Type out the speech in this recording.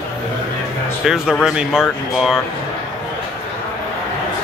Here's the Remy Martin bar.